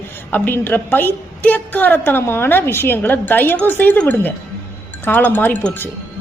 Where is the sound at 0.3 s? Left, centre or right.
Left.